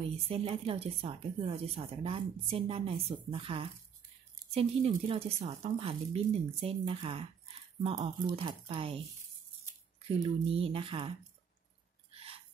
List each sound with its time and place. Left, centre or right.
0.3 s speech: right
10.5 s speech: right
12.1 s a sound: right